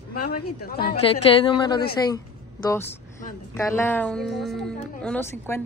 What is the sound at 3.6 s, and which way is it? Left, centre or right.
Speech, centre.